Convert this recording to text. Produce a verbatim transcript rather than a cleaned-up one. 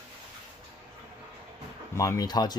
妈咪他。